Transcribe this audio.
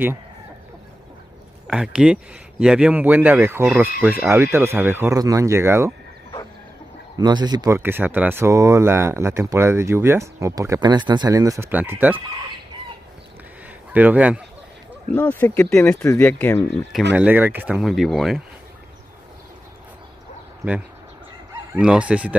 Aquí, y había un buen de abejorros, pues ahorita los abejorros no han llegado. No sé si porque se atrasó la temporada de lluvias o porque apenas están saliendo estas plantitas. Pero vean, no sé qué tiene este día que me alegra que está muy vivo, ¿eh? Vean, no sé si